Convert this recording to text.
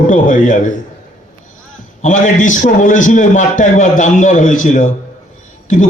হয়ে যাবে। আমাকে ডিস্কো বলেছিল, এই মাঠটা একবার দাম দর হয়েছিল, কিন্তু।